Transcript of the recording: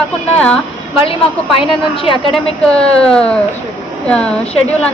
కాకుండా మళ్ళీ మాకు పైన నుంచి అకాడమిక్ షెడ్యూల్.